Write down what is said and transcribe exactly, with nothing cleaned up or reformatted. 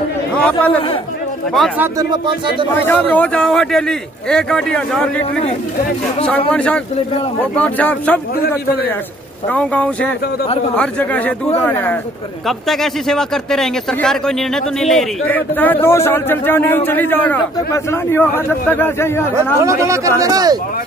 हाँ, पहले पाँच सात दिन में पाँच सात दिन में साहब रोज आओ है डेली एक गाड़ी हजार लीटर की। सांगवान साहब, गोपाल साहब सब दूध चल रहा है, गांव गांव से हर जगह से दूध आ रहा है। कब तक ऐसी सेवा करते रहेंगे? सरकार कोई निर्णय तो नहीं ले रही। दो साल चल जा नहीं चली जाएगा। जब तक फैसला नहीं होगा जब तक ऐसे ही थोड़ा थोड़ा करते रहे।